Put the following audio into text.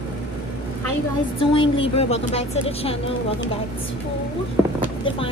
How you guys doing, Libra? Welcome back to the channel. Welcome back to Divine.